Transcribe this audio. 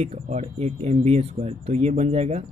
और एक mv square, तो ये बन जाएगा।